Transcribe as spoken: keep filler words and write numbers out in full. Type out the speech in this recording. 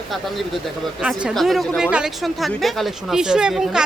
কাতানের ভিতরে দেখাবো একটা। আচ্ছা, দুই রকমের কালেকশন থাকবে, দুইটা কালেকশন আছে আজকে টিস্যু এবং। এখানে।